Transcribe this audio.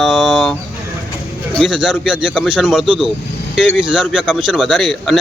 20,000 રૂપિયા જે કમિશન મળતું હતું એ 20,000 રૂપિયા કમિશન વધારી અને.